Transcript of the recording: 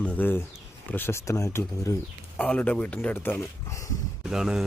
അത് പ്രശസ്തനായിട്ടുള്ള ഒരു ആളുടെ വീട്ടിന്റെ അടുത്താണ്. ഇതാണ്.